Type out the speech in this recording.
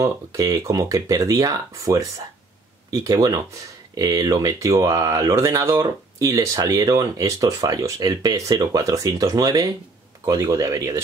Que como que perdía fuerza y que bueno, lo metió al ordenador y le salieron estos fallos. El P0409, código de avería de